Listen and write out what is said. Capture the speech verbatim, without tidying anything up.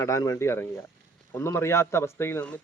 നടാൻ വേണ്ടി ഇറങ്ങിയ ഒന്നും അറിയാത്ത അവസ്ഥയിൽ നിന്ന്.